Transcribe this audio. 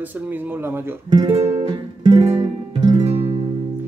Es el mismo La mayor.